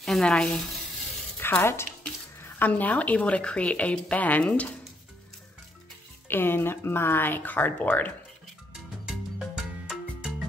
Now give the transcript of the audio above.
And then I cut. I'm now able to create a bend in my cardboard.